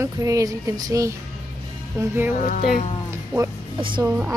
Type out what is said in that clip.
Okay, as you can see, I'm here with their. So.